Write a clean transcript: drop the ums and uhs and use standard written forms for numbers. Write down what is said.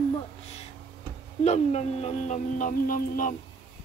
Much. Nom nom nom nom nom nom nom.